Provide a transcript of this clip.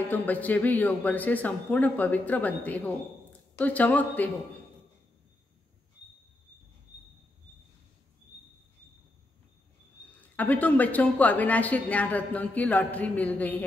तुम बच्चे भी योग बल से संपूर्ण पवित्र बनते हो तो चमकते हो। अभी तुम बच्चों को अविनाशी ज्ञान रत्नों की लॉटरी मिल गई है।